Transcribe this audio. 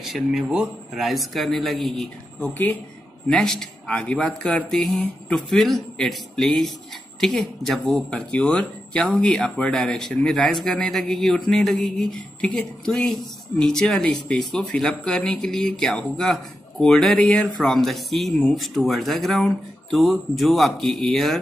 में वो राइज करने लगेगी। ओके, नेक्स्ट आगे बात करते हैं to fill its place. ठीक है, जब वो ऊपर की ओर क्या होगी, अपवर्ड डायरेक्शन में राइज करने लगेगी, उठने लगेगी। ठीक है, तो ये नीचे वाले स्पेस को फिलअप करने के लिए क्या होगा, colder air from the sea moves toward the ground. तो जो आपकी एयर